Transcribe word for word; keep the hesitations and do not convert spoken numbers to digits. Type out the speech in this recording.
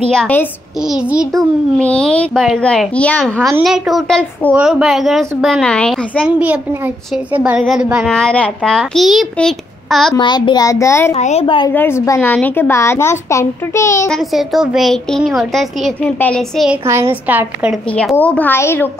दिया। It's easy to make burger. Yum. हमने total four burgers बनाए। हसन भी अपने अच्छे से बर्गर बना रहा था। Keep it up my brother. सारे बर्गर्स बनाने के बाद now time to test. से तो वेट ही नहीं होता, इसलिए उसने पहले से एक खाना स्टार्ट कर दिया। ओ भाई रुको।